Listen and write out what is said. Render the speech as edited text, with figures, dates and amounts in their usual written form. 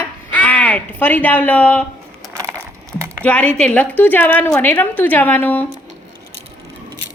8. ફરી દાવ લો. જો, આ રીતે લખતું જવાનું અને રમતું જવાનું.